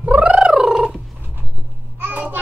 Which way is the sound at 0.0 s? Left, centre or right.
Right.